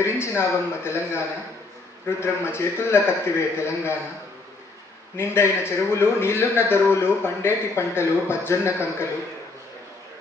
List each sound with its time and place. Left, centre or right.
0.0 s a man's voice: left
5.1 s a man's voice: left